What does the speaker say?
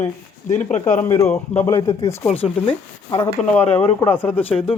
దీని ప్రకారం మీరు డబ్బులు అయితే తీసుకోవాల్సి ఉంటుంది. అర్హత ఉన్న వారు ఎవరు కూడా అశ్రద్ధ చేయొద్దు.